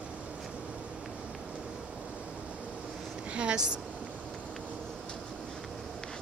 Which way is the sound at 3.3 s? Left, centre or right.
Right.